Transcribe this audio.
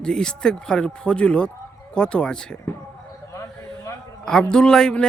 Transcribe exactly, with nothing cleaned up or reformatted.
যে ইস্তেগফারের ফজিলত কত আছে। আবদুল্লাহ ইবনে।